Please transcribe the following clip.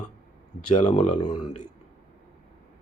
జలములలో నుండి.